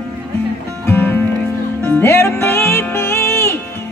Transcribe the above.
And there to meet me.